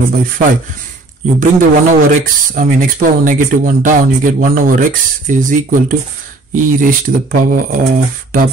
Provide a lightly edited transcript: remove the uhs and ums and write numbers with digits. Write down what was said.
By 5. You bring the 1 over x, I mean x power negative 1 down, you get 1 over x is equal to e raised to the power of